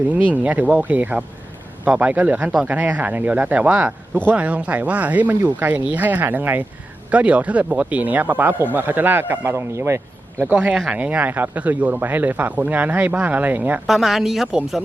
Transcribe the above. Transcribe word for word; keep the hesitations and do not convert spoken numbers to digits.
อยู่นิ่งๆอย่างเงี้ยถือว่าโอเคครับ ต่อไปก็เหลือขั้นตอนการให้อาหารอย่างเดียวแล้ว แต่ว่าทุกคนอาจจะสงสัยว่าเฮ้ยมันอยู่ไกลอย่างนี้ให้อาหารยังไง ก็เดี๋ยวถ้าเกิดปกติเนี้ยป๊าป๊าผมอ่ะเขาจะลากกลับมาตรงนี้เว้ยแล้วก็ให้อาหารง่ายๆครับก็คือโยนลงไปให้เลยฝากคนงานให้บ้างอะไรอย่างเงี้ยประมาณนี้ครับผมสำ